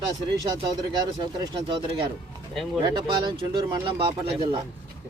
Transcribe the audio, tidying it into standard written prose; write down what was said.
శిరీష చౌదరి గారు, శివకృష్ణ చౌదరి గారు, వేటపాలెం, చుండూరు మండలం, బాపట్ల జిల్లా.